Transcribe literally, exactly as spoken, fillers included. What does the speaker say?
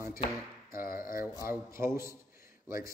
Content. Uh, I, I will post like.